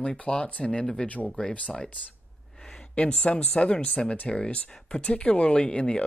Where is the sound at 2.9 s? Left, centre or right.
Left.